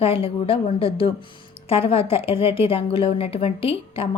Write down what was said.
కూడా వండొద్దు. తర్వాత ఎర్రటి రంగులో ఉన్నటువంటి.